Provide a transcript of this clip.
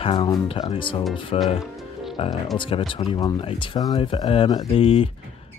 And it sold for altogether 21.85. The